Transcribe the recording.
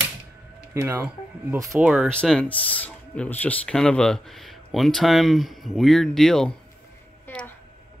you know, before or since. It was just kind of a one-time weird deal. Yeah.